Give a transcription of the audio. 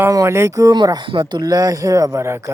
আসসালামু আলাইকুম রহমতুল্লাহ বারাকাতুহু।